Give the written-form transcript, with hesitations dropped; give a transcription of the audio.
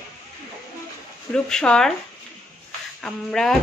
রূপসর আমরা।